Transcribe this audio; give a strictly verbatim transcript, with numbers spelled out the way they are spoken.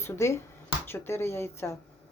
Сюди чотири яйця.